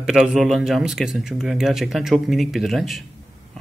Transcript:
Biraz zorlanacağımız kesin. Çünkü gerçekten çok minik bir direnç.